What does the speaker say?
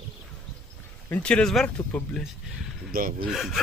Він через верх тупо, блядь. Да, великий.